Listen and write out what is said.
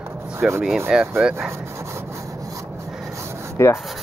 It's going to be an effort. Yeah.